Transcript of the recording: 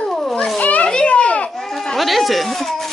What is it? What is it?